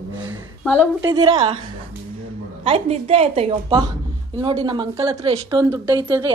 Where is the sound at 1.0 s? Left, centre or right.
Centre.